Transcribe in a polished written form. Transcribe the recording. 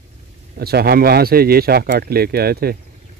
अच्छा, हम वहाँ से ये शाख काट के लेके आए थे।